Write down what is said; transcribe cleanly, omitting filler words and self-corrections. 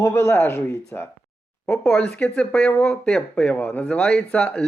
Вилежується. По-польськи це пиво, тип пива, називається.